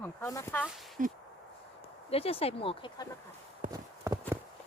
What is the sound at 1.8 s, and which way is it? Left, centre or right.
Speech, left.